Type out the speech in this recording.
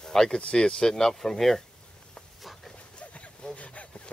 I could see it sitting up from here.